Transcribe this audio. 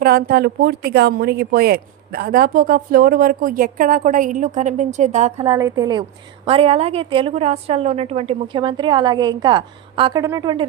ప్రాంతాలు పూర్తిగా మునిగిపోయాయి. దాదాపు ఒక ఫ్లోర్ వరకు ఎక్కడా కూడా ఇల్లు కనిపించే దాఖలాలైతే లేవు. మరి అలాగే తెలుగు రాష్ట్రాల్లో ఉన్నటువంటి ముఖ్యమంత్రి, అలాగే ఇంకా అక్కడ ఉన్నటువంటి